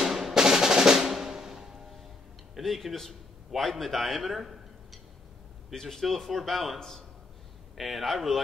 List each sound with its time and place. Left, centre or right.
0.1 s music: centre
0.4 s music: right
1.1 s drum: centre
2.5 s a man's voice: centre
5.7 s a man's voice: centre